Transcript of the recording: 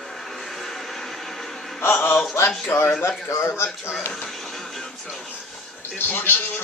Uh-oh, left car, left car, left car.